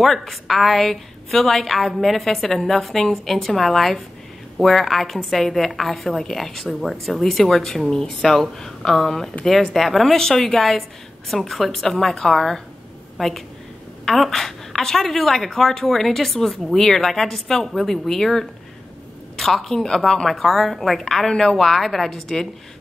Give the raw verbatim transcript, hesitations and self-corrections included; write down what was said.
Works. I feel like I've manifested enough things into my life where I can say that I feel like it actually works. At least it works for me. So um, there's that. But I'm gonna show you guys some clips of my car. Like, I don't, I tried to do like a car tour and it just was weird. Like, I just felt really weird talking about my car. Like, I don't know why, but I just did.